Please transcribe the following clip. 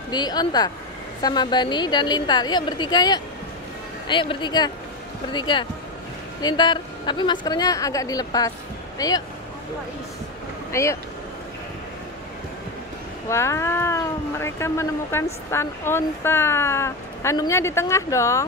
Di onta sama Bani dan Lintar. Yuk bertiga yuk. Ayo bertiga. Bertiga. Lintar, tapi maskernya agak dilepas. Ayo. Ayo. Wow, mereka menemukan stand onta. Hanumnya di tengah dong.